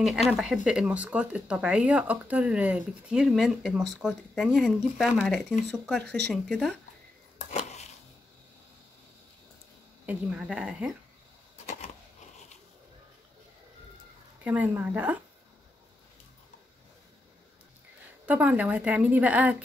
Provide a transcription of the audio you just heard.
يعني أنا بحب الماسكات الطبيعية أكتر بكتير من الماسكات التانية. هنجيب بقى معلقتين سكر خشن كده، ادي معلقة اهي، كمان معلقة. طبعا لو هتعملي بقى.